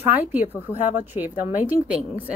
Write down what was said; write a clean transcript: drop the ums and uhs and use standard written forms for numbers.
Try people who have achieved amazing things.